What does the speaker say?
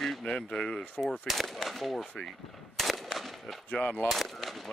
Shooting into is 4 feet by 4 feet. That's John Locker, the